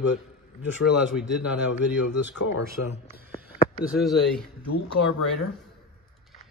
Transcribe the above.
But just realized we did not have a video of this car. So this is a dual carburetor.